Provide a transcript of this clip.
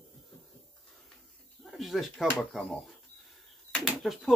How does this cover come off? Just pull